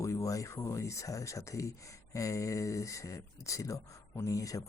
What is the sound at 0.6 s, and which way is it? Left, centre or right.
Speech, left.